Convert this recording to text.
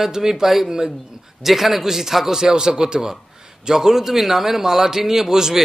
তুমি পাই যেখানে খুশি থাকো সে অবস্থা করতে পারো। যখনই তুমি নামের মালাটি নিয়ে বসবে।